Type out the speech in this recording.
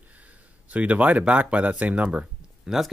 So you divide it back by that same number. And that's